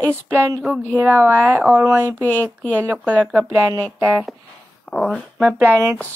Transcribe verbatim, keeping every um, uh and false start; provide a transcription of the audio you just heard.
इस प्लेनेट को घेरा हुआ है और वहीं पे एक येलो कलर का प्लेनेट है और मैं प्लैनेट्स।